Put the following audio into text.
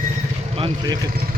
531.